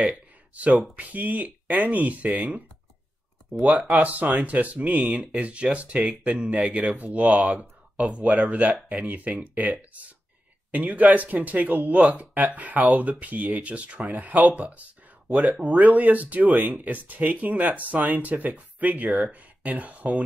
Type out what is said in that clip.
So P anything, what us scientists mean is just take the negative log of whatever that anything is. And you guys can take a look at how the pH is trying to help us. What it really is doing is taking that scientific figure and honing.